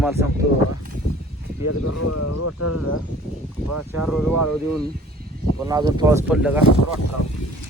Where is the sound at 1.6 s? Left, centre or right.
Left.